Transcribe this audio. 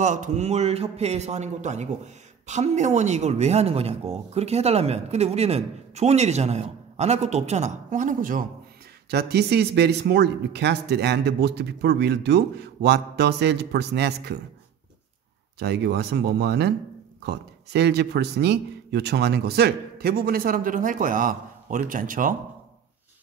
동물협회에서 하는 것도 아니고 판매원이 이걸 왜 하는 거냐고. 그렇게 해달라면. 근데 우리는 좋은 일이잖아요. 안 할 것도 없잖아. 그럼 하는 거죠. 자, this is very small request and most people will do what the salesperson ask. 자, 여기 what은 뭐뭐 하는 것. salesperson이 요청하는 것을 대부분의 사람들은 할 거야. 어렵지 않죠?